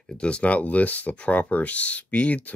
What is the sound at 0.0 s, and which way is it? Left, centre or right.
Speech, centre.